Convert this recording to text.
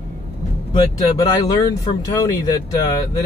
But I learned from Tony that